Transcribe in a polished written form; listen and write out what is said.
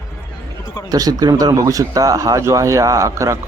तर शेतकरी मित्रांनो, बघू शकता, हा जो आहे हा 11.